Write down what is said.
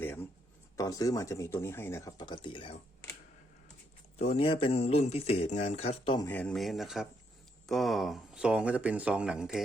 หลม ตอนซื้อมาจะมีตัวนี้ให้นะครับ ปกติแล้ว ตัวนี้เป็นรุ่นพิเศษงาน custom handmade นะครับ ก็ซองก็จะเป็นซองหนังแท้